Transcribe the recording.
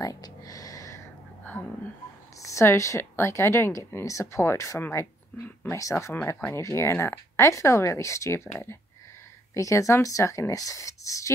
Like, I don't get any support from myself from my point of view, and I feel really stupid because I'm stuck in this stupid.